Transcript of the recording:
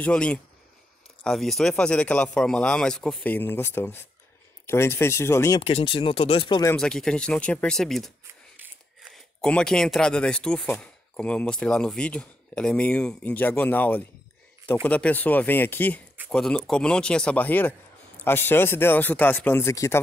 Tijolinho à vista. Eu ia fazer daquela forma lá, mas ficou feio, não gostamos. Então a gente fez tijolinho porque a gente notou dois problemas aqui que a gente não tinha percebido. Como aqui é a entrada da estufa, como eu mostrei lá no vídeo, ela é meio em diagonal ali. Então quando a pessoa vem aqui, como não tinha essa barreira, a chance dela chutar as plantas aqui estava